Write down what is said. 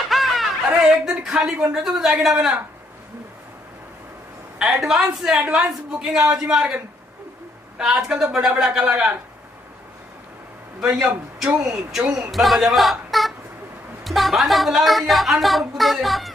अरे एक दिन खाली कोनी रहतो मैं जागीड़ा बिना। एडवांस से एडवांस बुकिंग आवे जी मारे कन। आजकल तो बड़ा बड़ा कलाकार भैया चूं चूं बजावा। माने बुलावे या आने कौन पूछे।